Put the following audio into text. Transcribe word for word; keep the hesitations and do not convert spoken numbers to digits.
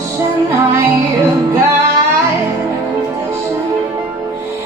I've got.